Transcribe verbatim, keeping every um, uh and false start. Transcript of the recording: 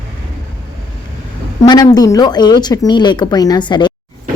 మనం దీనిలో ఏ చట్నీ లేకపోయినా సరే.